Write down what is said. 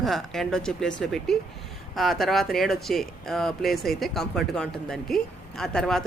ఎండ వచ్చే ప్లేస్లో పెట్టి ఆ తర్వాత నీడొచ్చే ప్లేస్ అయితే కంఫర్ట్గా ఉంటుంది దానికి. ఆ తర్వాత.